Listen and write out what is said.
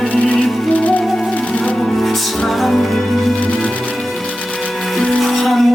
보며 사람들.